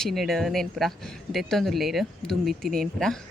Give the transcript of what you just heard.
ಮಿಷಿನ್ಡ್ ನೇನ್ ಪೂರ ದೆತ್ತೊಂದುಲ್ಲೆರ್ ದುಂಬಿತ್ತಿನೇನ್ ಪೂರ.